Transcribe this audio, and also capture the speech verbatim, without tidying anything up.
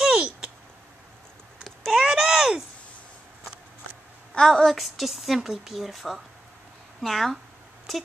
Cake! There it is! Oh, it looks just simply beautiful. Now, to